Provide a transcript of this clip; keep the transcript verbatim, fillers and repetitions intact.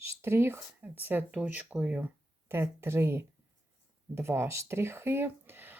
Штрих, це точкою Т три два штрихи.